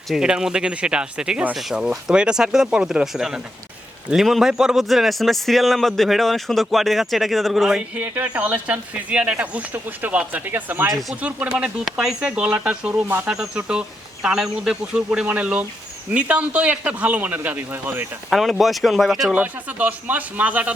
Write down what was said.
এটার মধ্যে কিন্তু সেটা আসছে, ঠিক আছে? মাশাআল্লাহ। তো ভাই এটা সাইড করে পরবর্তীতে দর্শক দেখেন। লিমন ভাই পরবর্তীতে নেক্সট ভাই সিরিয়াল নাম্বার 2 ভাই, এটা অনেক সুন্দর কোয়ালিটি দেখাচ্ছে, এটা কি জাতের গরু ভাই? এটা একটা হলস্টাইন ফ্রিজিয়ান, একটা হুষ্টপুষ্ট বাচ্চা, ঠিক আছে? মায়ের প্রচুর পরিমাণে দুধ পাইছে, গলাটা সরু, মাথাটা ছোট, কানের মধ্যে প্রচুর পরিমাণে লোম, নিতান্তই একটা ভালো মানের গাভী ভাই হবে এটা। আর মানে বয়স কেমন ভাই বাচ্চাগুলোর? বয়স আছে 10 মাস, মাজাটা।